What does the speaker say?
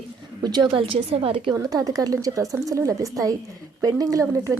ఉద్యోగాలు చేసే వారికి ఉన్నతాధికారుల నుంచి ప్రశంసలు లభిస్తాయి. పెండింగ్లో ఉన్నటువంటి